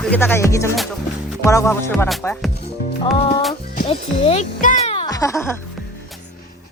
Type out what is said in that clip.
여기다가 얘기 좀 해줘. 뭐라고 하고 출발할 거야? Let's go!